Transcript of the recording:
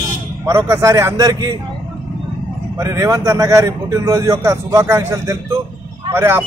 మరొకసారి అందరికీ మరి రేవంత్ అన్న గారి పుట్టినరోజు యొక్క శుభాకాంక్షలు తెలుపుతూ మరి ఆ.